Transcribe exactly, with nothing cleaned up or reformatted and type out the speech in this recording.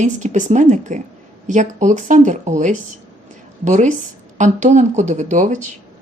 Українські письменники, як Олександр Олесь, Борис Антоненко-Давидович.